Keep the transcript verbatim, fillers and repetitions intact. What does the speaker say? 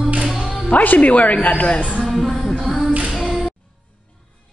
I should be wearing that dress.